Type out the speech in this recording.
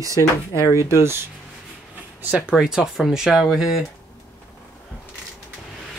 Basin area does separate off from the shower here.